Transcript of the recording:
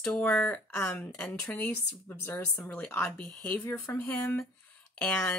Door, and Trinity observes some really odd behavior from him, and